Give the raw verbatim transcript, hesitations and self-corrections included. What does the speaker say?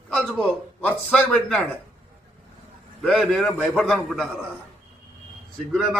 కాల్చిపో వరుసగా పెట్టినాడు. రే, నేనే భయపడతాను అనుకుంటున్నారా? సిగ్గులే.